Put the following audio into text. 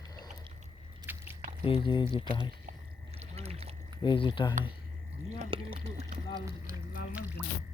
এই যে টাহাই, এই যে টাহাই।